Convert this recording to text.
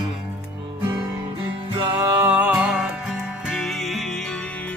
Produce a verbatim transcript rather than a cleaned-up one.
눈물인가.